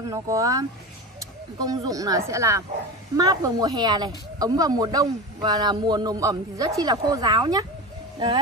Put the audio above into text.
Nó có công dụng là sẽ là mát vào mùa hè này, ấm vào mùa đông và là mùa nồm ẩm thì rất chi là khô ráo nhá. Đấy.